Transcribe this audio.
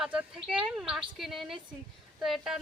বাজার থেকে মাছ কিনে এনেছি, তো এটা।